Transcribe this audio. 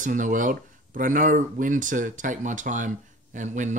In the world, but I know when to take my time and when